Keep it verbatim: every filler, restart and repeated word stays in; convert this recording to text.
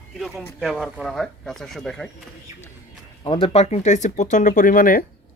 কীরকম ব্যবহার করা হয়, কাছে এসে দেখাই। আমাদের পার্কিংটা হচ্ছে প্রচণ্ড পরিমাণে।